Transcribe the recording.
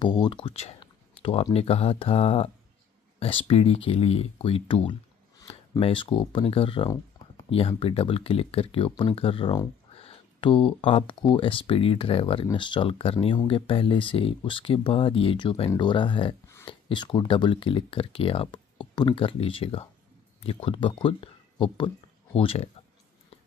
बहुत कुछ है। तो आपने कहा था SPD के लिए कोई टूल, मैं इसको ओपन कर रहा हूँ, यहाँ पे डबल क्लिक करके ओपन कर रहा हूँ। तो आपको SPD driver install करने होंगे पहले से। उसके बाद ये जो पेंडोरा है इसको डबल क्लिक करके आप ओपन कर लीजिएगा, ये खुद ब खुद ओपन हो जाएगा।